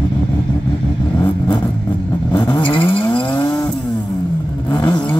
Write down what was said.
(no speech)